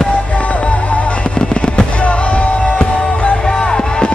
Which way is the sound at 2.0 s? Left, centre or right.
Left.